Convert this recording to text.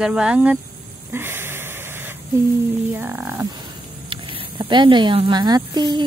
Segar banget. Iya. Tapi ada yang mati.